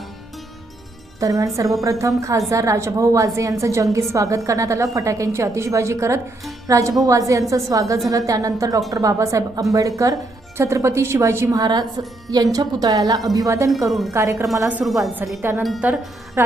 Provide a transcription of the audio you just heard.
दरम्यान सर्वप्रथम खासदार राजाभाऊ वाजे यांचं जंगी स्वागत करण्यात आलं. फटाक्यांची आतिषबाजी करत राजाभाऊ वाजे यांचं स्वागत झालं. त्यानंतर डॉक्टर बाबासाहेब आंबेडकर, छत्रपती शिवाजी महाराज यांच्या पुतळ्याला अभिवादन करून कार्यक्रमाला सुरुवात झाली. त्यानंतर.